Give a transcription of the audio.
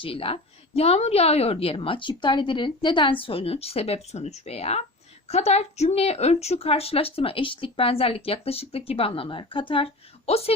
Yağmur yağıyor diye maç iptal edilir. Neden sonuç, sebep sonuç veya kadar cümleye ölçü, karşılaştırma, eşitlik, benzerlik, yaklaşıklık gibi anlamlar katar. O.